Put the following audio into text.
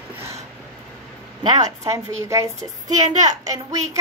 Now it's time for you guys to stand up and wake